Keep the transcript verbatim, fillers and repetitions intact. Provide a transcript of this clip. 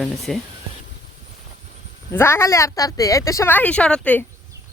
যা খালি আর তারতে এই তো সময় আহি সরতে।